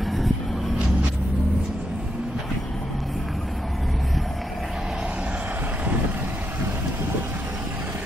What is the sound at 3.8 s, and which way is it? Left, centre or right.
Vehicle, centre.